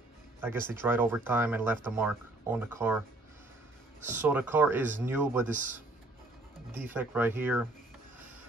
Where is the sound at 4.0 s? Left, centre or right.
Centre.